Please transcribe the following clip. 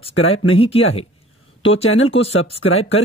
Subscribe नहीं किया है तो चैनल को सब्सक्राइब कर।